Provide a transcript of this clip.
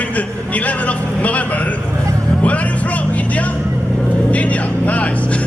The 11th of November. Where are you from? India? India, nice.